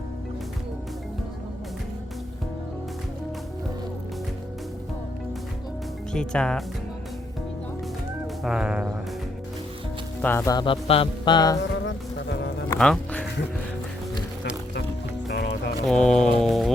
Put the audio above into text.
피자. 아. 빠바바빠빠. 어? 오.